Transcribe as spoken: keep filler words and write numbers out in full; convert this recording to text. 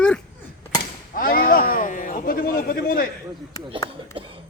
മുപ്പത്തിമൂന്ന് മുപ്പത്തിമൂന്ന്.